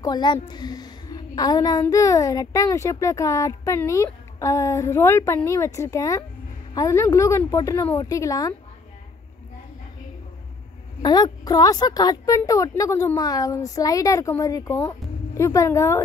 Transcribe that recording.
இருக்கும்ல, அதை நான் வந்து ரெக்டாங்கிள் ஷேப்பில் கட் பண்ணி ரோல் பண்ணி வச்சுருக்கேன். அதுலேயும் க்ளூகன் போட்டு நம்ம ஒட்டிக்கலாம். நல்லா க்ராஸாக கட் பண்ணிட்டு ஒட்டினா கொஞ்சம் ஸ்லைடாக இருக்க மாதிரி இருக்கும். இப்போ பாருங்க.